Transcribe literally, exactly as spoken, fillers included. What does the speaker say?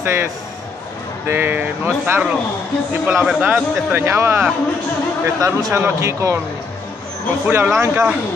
De no estarlo. Y pues la verdad extrañaba estar luchando aquí con, con Furia Blanca.